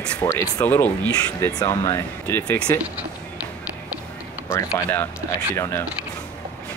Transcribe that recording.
For it. It's the little leash that's on my... Did it fix it? We're gonna find out. I actually don't know.